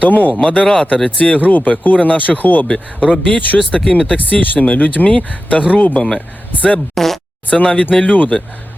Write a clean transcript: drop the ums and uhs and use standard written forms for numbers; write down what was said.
Тому модератори цієї групи "Кури наше хобі", робіть щось з такими токсичними людьми та грубими. Це навіть не люди.